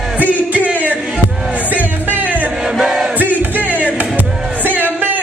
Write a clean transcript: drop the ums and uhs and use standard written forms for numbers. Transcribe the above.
Deacon, Sandman, Deacon, Sandman.